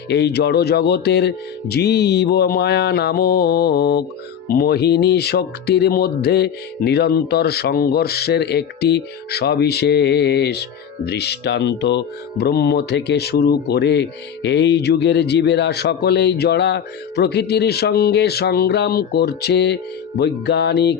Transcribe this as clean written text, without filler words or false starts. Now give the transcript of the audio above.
এই জড়জগতের জীব মায়া নামক মোহিনী শক্তির মধ্যে নিরন্তর সংঘর্ষের একটি সবিশেষ দৃষ্টান্ত। ব্রহ্ম থেকে শুরু করে এই যুগের জীবেরা সকলেই জড়া প্রকৃতির সঙ্গে সংগ্রাম করছে। বৈজ্ঞানিক।